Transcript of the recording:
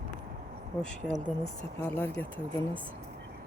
Hoş geldiniz, seferler getirdiniz.